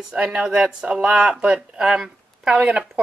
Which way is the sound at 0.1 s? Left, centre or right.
Centre.